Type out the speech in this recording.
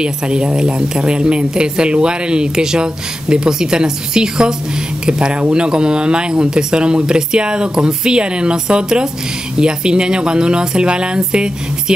Salir adelante realmente. Es el lugar en el que ellos depositan a sus hijos, que para uno como mamá es un tesoro muy preciado, confían en nosotros y a fin de año cuando uno hace el balance